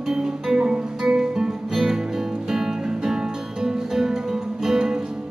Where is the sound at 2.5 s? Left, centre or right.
Centre.